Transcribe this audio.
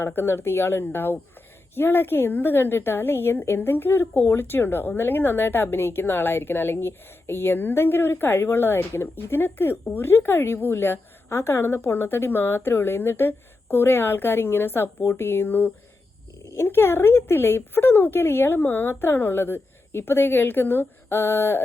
നടക്കുന്നിടത്ത് ഇയാൾ ഉണ്ടാവും. ഇയാളൊക്കെ എന്ത് കണ്ടിട്ടാ? അല്ലെ, എന്തെങ്കിലും ഒരു ക്വാളിറ്റി ഉണ്ടോ? ഒന്നല്ലെങ്കിൽ നന്നായിട്ട് അഭിനയിക്കുന്ന ആളായിരിക്കണം, അല്ലെങ്കിൽ എന്തെങ്കിലും ഒരു കഴിവുള്ളതായിരിക്കണം. ഇതിനൊക്കെ ഒരു കഴിവുമില്ല. ആ കാണുന്ന പൊണ്ണത്തടി മാത്രമേ ഉള്ളൂ. എന്നിട്ട് കുറെ ആൾക്കാർ ഇങ്ങനെ സപ്പോർട്ട് ചെയ്യുന്നു. എനിക്കറിയത്തില്ല, എവിടെ നോക്കിയാലും ഇയാൾ മാത്രമാണുള്ളത്. ഇപ്പതേ കേൾക്കുന്നു.